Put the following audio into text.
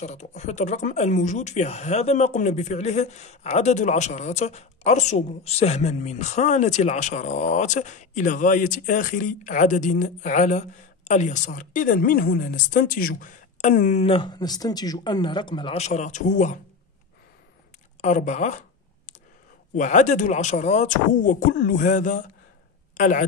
وأحط الرقم الموجود فيها. هذا ما قمنا بفعله. عدد العشرات، أرسم سهما من خانة العشرات إلى غاية آخر عدد على اليسار. إذا من هنا نستنتج أن رقم العشرات هو 4، وعدد العشرات هو كل هذا العدد.